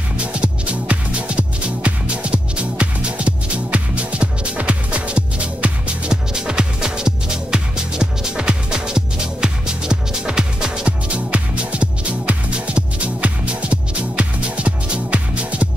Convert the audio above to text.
(no speech)